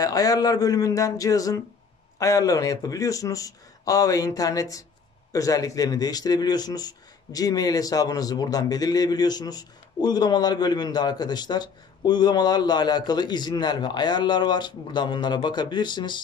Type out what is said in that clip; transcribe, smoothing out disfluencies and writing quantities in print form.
Ayarlar bölümünden cihazın ayarlarını yapabiliyorsunuz. Ağ ve internet özelliklerini değiştirebiliyorsunuz. Gmail hesabınızı buradan belirleyebiliyorsunuz. Uygulamalar bölümünde arkadaşlar uygulamalarla alakalı izinler ve ayarlar var. Buradan bunlara bakabilirsiniz.